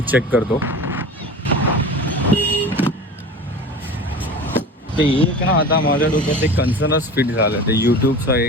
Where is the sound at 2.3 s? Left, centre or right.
Centre.